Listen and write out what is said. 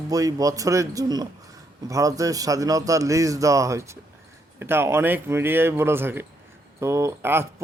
বছরের জন্য ভারতের স্বাধীনতা লিজ দেওয়া হয়েছে। এটা অনেক মিডিয়ায় বলে থাকে। তো আজ।